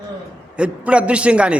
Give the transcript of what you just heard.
ఎప్పుడు అదృశ్యం కాని.